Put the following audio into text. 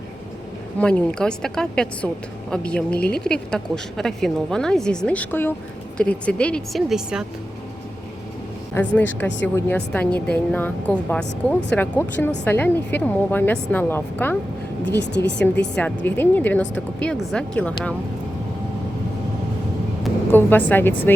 Манюнька ось така 500 об'єм мілілітрів, також рафінована зі знижкою 39,70. Знижка сьогодні останній день на ковбаску сирокопчену салямі фірмова м'ясна лавка 282 гривні 90 копійок за кілограм. Ковбаса від своєї.